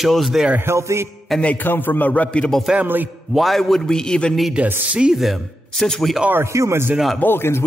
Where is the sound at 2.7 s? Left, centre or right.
Centre.